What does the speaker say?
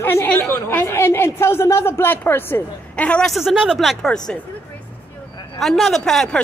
And tells another black person and harasses another black person. Another black person.